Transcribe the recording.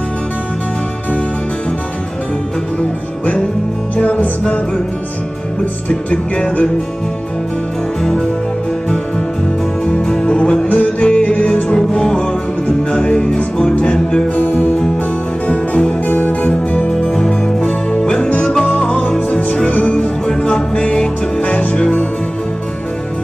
When jealous lovers would stick together. Oh, when the days were warm and the nights more tender. When the bonds of truth were not made to measure.